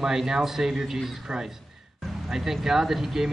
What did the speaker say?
My now Savior, Jesus Christ. I thank God that He gave me.